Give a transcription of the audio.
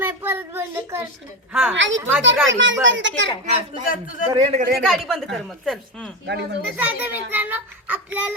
परत बंद करत नाही. हा. माझी आणि तू तर विमान गाडी बरं, ठीक आहे. बंद करत हा, तुझं कर, end कर, end कर. तुझी गाडी बंद कर मग, चल. गाडी बंद. तर चालतंय मित्रांनो, आपल्याला.